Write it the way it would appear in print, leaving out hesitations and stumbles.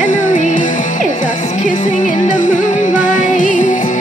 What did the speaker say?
Memory is us kissing in the moonlight.